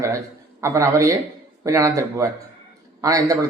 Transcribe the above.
அப்புறம் அவரையே வில்லனாக திருப்புவார். ஆனால் இந்த படத்தில்.